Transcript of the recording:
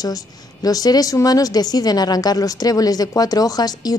Los seres humanos deciden arrancar los tréboles de cuatro hojas y.